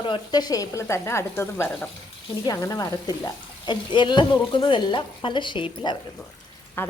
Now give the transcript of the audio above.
ഒരൊറ്റ ഷേപ്പിൽ തന്നെ അടുത്തതും വരണം. എനിക്ക് അങ്ങനെ വരത്തില്ല. എല്ലാം നുറുക്കുന്നതെല്ലാം പല ഷേപ്പിലാണ് വരുന്നത്.